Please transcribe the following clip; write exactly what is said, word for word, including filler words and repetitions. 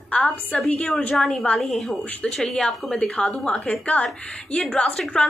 आप सभी के उड़ जाने वाले हैं होश। तो चलिए आपको मैं दिखा दूं आखिरकार ये ड्रास्टिक।